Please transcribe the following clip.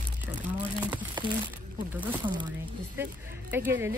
Şöyle mor renklisi. Burada da somon renklisi. Ve gelelim.